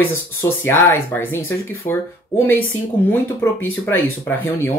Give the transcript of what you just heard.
Coisas sociais, barzinho, seja o que for, o mês 5 muito propício para isso, para reuniões.